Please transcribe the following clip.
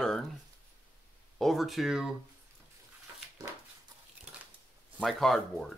Over to my cardboard.